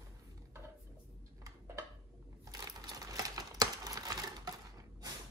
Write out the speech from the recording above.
(no speech)